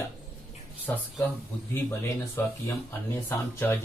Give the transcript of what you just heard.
शशकः बुद्धि बलेन स्वकीयम अन्येषां च।